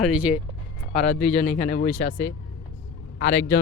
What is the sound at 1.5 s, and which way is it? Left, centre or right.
Speech, centre.